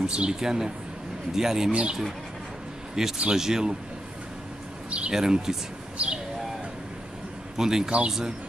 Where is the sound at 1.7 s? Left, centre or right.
Right.